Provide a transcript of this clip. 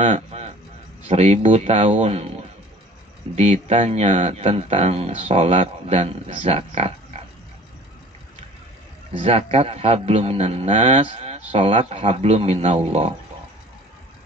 1000 tahun ditanya tentang sholat dan zakat. Zakat hablum minan nas, sholat hablum minallah.